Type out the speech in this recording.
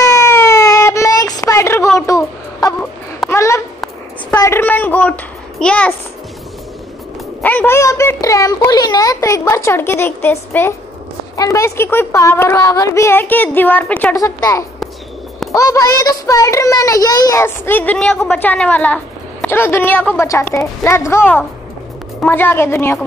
मैं एक स्पाइडर गोट हूँ अब, मतलब स्पाइडरमैन गोट, यस। एंड भाई यहाँ पे ट्रैम्पोलिन है, तो एक बार चढ़ के देखते हैं इस पे। एंड भाई इसकी कोई पावर वावर भी है कि दीवार पे चढ़ सकता है? ओ भाई ये तो स्पाइडरमैन है, यही है असली दुनिया को बचाने वाला। चलो दुनिया को बचाते हैं, let's go. मजा आ गया दुनिया को।